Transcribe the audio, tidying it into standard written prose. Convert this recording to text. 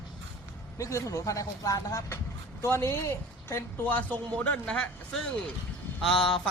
นี่คือถนนภายในโครงการนะครับ ตัวนี้เป็นตัวทรงโมเดิร์นนะฮะ ซึ่ง